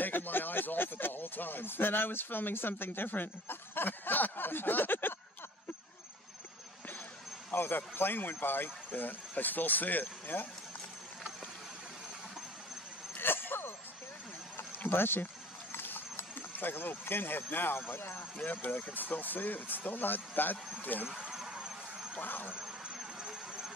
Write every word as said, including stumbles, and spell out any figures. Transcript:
Taking my eyes off it the whole time. Then I was filming something different. Oh, that plane went by. Yeah, I still see it. Yeah. Oh, excuse me. Bless you. It's like a little pinhead now, but... Yeah. Yeah, but I can still see it. It's still not that dim. Wow.